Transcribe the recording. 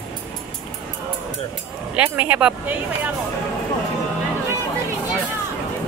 Let me have a.